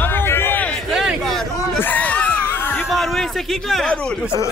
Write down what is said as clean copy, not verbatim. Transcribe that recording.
Que barulho é esse aqui, cara? Barulho.